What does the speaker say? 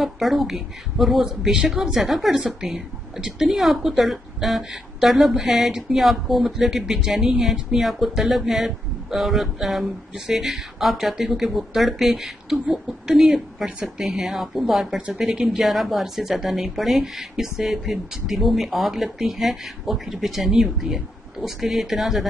पढ़ोगे और रोज, बेशक आप ज्यादा पढ़ सकते हैं, जितनी आपको तलब है, जितनी आपको मतलब कि बेचैनी है, जितनी आपको तलब है और जिसे आप चाहते हो कि वो तड़पे, तो वो उतनी पढ़ सकते हैं, आप वो बार पढ़ सकते हैं, लेकिन 11 बार से ज्यादा नहीं पढ़ें। इससे फिर दिलों में आग लगती है और फिर बेचैनी होती है, तो उसके लिए इतना ज्यादा।